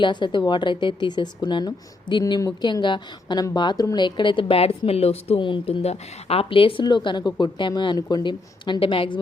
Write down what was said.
Glass అయితే water అయితే తీసేసుకున్నాను. దీన్ని ముఖ్యంగా మనం బాత్రూంలో ఎక్కడైతే బ్యాడ్ స్మెల్ వస్తూ ఉంటుందో ఆ ప్లేసుల్లో కనుక కొట్టాము అనుకోండి, అంటే మ్యాక్సిమం.